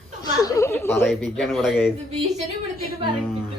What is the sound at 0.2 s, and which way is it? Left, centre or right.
Speech, centre.